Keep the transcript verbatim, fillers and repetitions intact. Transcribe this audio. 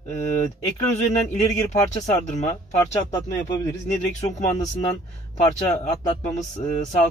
Ee, ekran üzerinden ileri geri parça sardırma, parça atlatma yapabiliriz. Yine direksiyon kumandasından parça atlatmamız, e, sağ.